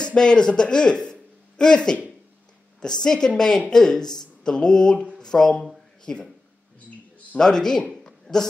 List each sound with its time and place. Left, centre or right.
0.0 s speech: centre
7.3 s speech: centre
7.9 s a sound: centre